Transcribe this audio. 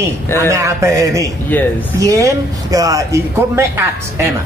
Ame ape ni. Yes. Pien i kop me art, Emma.